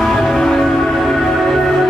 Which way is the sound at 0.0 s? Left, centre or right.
Centre.